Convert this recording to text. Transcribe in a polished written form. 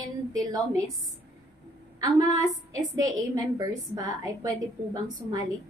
De Lomes, ang mga SDA members ba ay pwede po bang sumali?